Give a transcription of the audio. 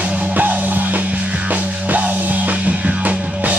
(no speech)